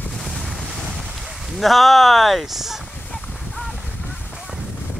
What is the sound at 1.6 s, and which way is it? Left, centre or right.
Speech, centre.